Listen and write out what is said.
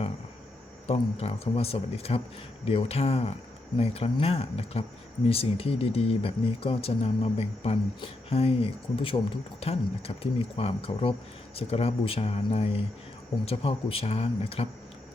ต้องกล่าวคำว่าสวัสดีครับ เดี๋ยวถ้าในครั้งหน้านะครับ มีสิ่งที่ดีๆ แบบนี้ก็จะนำมาแบ่งปันให้คุณผู้ชมทุกๆท่านนะครับ ที่มีความเคารพสักการะบูชาในองค์เจ้าพ่อกู่ช้างนะครับ